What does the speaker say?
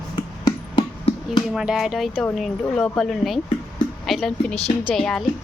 ఇవి మా డాడీ అయితే కొనిండు, లోపల ఉన్నాయి. అట్లా ఫినిషింగ్ చేయాలి.